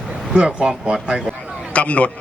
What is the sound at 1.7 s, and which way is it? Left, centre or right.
Speech, left.